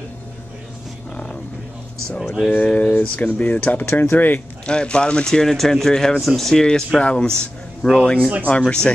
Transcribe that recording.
So it is going to be the top of turn 3. Alright, bottom of Tyranid turn 3, having some serious problems rolling armor save.